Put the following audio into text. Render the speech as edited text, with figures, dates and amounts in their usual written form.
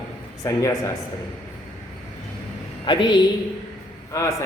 సన్యాసాశ్రమం. అది ఆ.